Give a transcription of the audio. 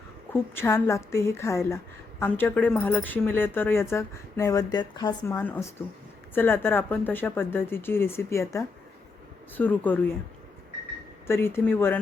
खूप छान लागते हे खायला. आमच्याकडे महालक्ष्मीला तर याचा नैवेद्यात खास मान असतो. चला तर आपण तशा पद्धतीची रेसिपी आता सुरू करूया. तर इथे मी वरण.